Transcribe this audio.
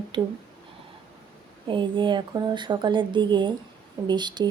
একটু এই যে এখনও সকালের দিকে বৃষ্টি।